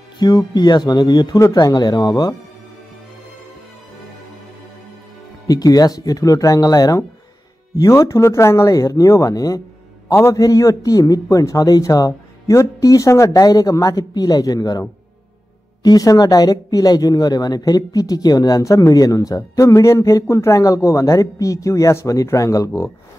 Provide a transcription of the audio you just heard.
क्युपिएस भनेको यो ठुलो ट्रायङ्गल हेरौँ। अब पिक्युएस यो ठुलो ट्रायङ्गललाई हेरौँ। यो ठुलो ट्रायङ्गललाई हेर्ने हो भने अब फेरि यो T mid point छँदैछ, यो टीसँग डाइरेक्ट माथि पीलाई जोइन गरौँ। टीसँग डाइरेक्ट पीलाई जोइन गर्यो भने फेरि पिटी के हुन जान्छ? मिडियन हुन्छ। त्यो मिडियन फेरि कुन ट्रायङ्गलको हो भन्दाखेरि पिक्युएस भन्ने ट्रायङ्गलको हो।